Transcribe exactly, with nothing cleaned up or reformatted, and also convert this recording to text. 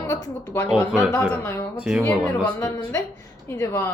같은 것도 많이 어, 그래, 만난다 그래. 하잖아요. 디엠으로 디엠으로 만날 수도 만났는데 이제 막.